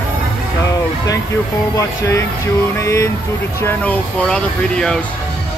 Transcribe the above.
So thank you for watching. Tune in to the channel for other videos.